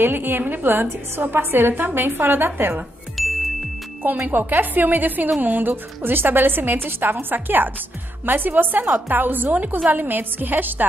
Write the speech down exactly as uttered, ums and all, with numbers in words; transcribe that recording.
Ele e Emily Blunt, sua parceira também fora da tela. Como em qualquer filme de fim do mundo, os estabelecimentos estavam saqueados. Mas se você notar, os únicos alimentos que restaram